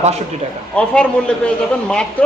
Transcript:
62 টাকা। অফার মূল্যে পেয়ে যাবেন মাত্র।